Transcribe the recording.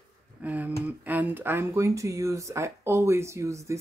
And I'm going to use, I always use this.